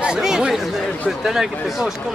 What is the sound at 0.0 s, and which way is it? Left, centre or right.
Chatter, centre.